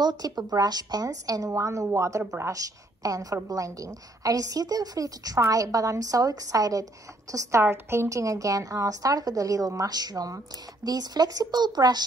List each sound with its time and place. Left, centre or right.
0.0 s a woman's voice: right
1.5 s a woman's voice: right
7.6 s a woman's voice: right